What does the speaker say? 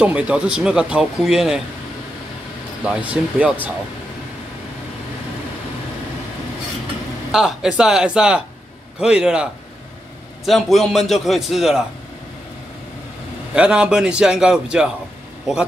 挡袂牢，这想欲共偷开的呢？来，先不要吵。啊，会使会使，可以的啦，这样不用焖就可以吃的啦。要让它焖一下，应该会比较好。我较。